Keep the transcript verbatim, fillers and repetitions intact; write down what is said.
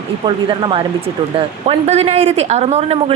ഇപ്പോൾ വിതരണം ആരംഭിച്ചിട്ടുണ്ട്. ഒൻപതിനായിരത്തി അറുന്നൂറിന് മുകളിൽ.